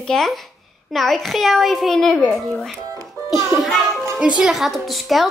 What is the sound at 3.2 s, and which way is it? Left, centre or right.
Music, right.